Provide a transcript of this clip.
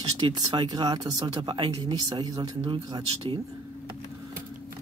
Hier steht 2 Grad, das sollte aber eigentlich nicht sein. Hier sollte 0 Grad stehen.